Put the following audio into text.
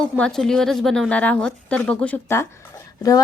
उपमा चुलीवरच बनवणार आहोत. तर बघू शकता, रवा.